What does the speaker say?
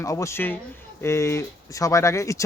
অবশ্যই এই সবার আগে ইচ্ছা।